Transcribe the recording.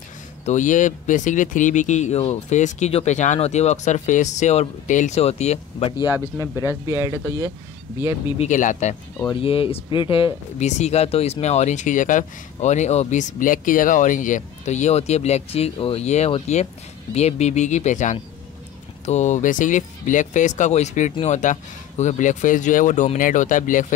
तो ये basically 3B की फेस की जो पहचान होती है वो अक्सर फेस से और टेल से होती है, बट ये आप इसमें ब्रश भी ऐड है तो ये BFBB कहलाता है। और ये स्प्लिट है BC का, तो इसमें ऑरेंज की जगह और ब्लैक की जगह ऑरेंज है, तो ये होती है ब्लैक चीक, ये होती है BFBB की पहचान। तो basically black face का कोई स्प्लिट नहीं होता, क्योंकि ब्लैक फेस जो है वो डोमिनेट होता है। ब्लैक।